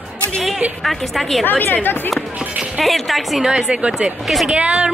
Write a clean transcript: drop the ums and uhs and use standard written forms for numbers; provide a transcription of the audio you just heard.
Ah, que está aquí el coche. Mira, el taxi. El taxi, no, ese coche. Que se queda.